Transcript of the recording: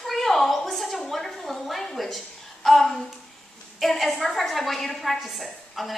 Creole was such a wonderful little language. And as a matter of fact, I want you to practice it on the